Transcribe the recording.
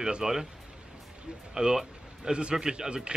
Ihr das, Leute? Also, es ist wirklich, also.